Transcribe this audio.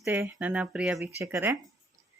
ನಮಸ್ತೆ ನನ್ನ ಪ್ರಿಯ ವೀಕ್ಷಕರೇ.